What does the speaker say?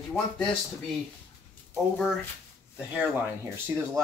You want this to be over the hairline here. See, there's a lot.